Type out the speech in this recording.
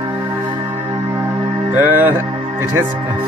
It has